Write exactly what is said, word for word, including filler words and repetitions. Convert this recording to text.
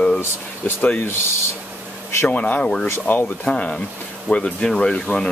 It stays showing hours all the time, whether the generator's running.